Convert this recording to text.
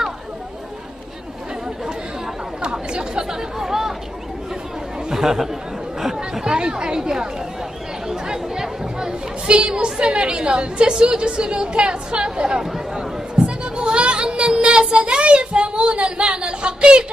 أعيد. في مجتمعنا تسود سلوكات خاطئة، سببها أن الناس لا يفهمون المعنى الحقيقي.